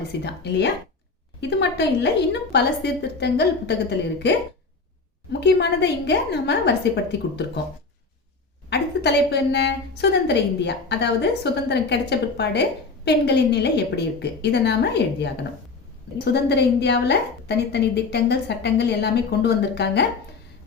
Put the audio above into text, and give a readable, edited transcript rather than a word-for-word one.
தான் இல்லையா? இது மட்டும் இல்லை, இன்னும் பல சீர்திருத்தங்கள் புத்தகத்தில் இருக்கு. முக்கியமானதை இங்க நாம வரிசைப்படுத்தி கொடுத்துருக்கோம். அடுத்த தலைப்பு என்ன? சுதந்திர இந்தியா. அதாவது சுதந்திரம் கிடைச்ச பிற்பாடு பெண்களின் நிலை எப்படி இருக்கு, இதை நாம எழுதியாகணும். சுதந்திர இந்தியாவில் தனித்தனி திட்டங்கள், சட்டங்கள் எல்லாமே கொண்டு வந்திருக்காங்க.